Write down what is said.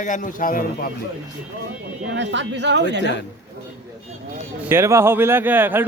কেন সাধারণ পাবলিক? কেরবা হবি লাগে খালি।